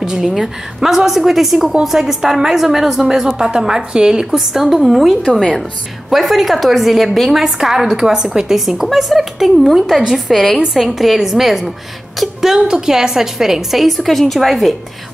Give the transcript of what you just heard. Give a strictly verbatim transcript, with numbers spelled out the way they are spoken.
De linha, mas o A cinquenta e cinco consegue estar mais ou menos no mesmo patamar que ele, custando muito menos. O iPhone quatorze ele é bem mais caro do que o A cinquenta e cinco, mas será que tem muita diferença entre eles mesmo? Que tanto que é essa diferença? É isso que a gente vai ver.